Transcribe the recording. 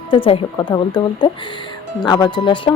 তো যাই হোক, কথা বলতে বলতে আবার চলে আসলাম।